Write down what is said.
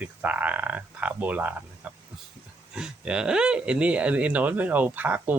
ศึกษาพระโบราณนะครับ เอ้ยไอ้นี่ไอ้โน้ตไม่เอาพระกู